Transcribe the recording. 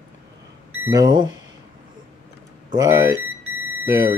No. Right. There we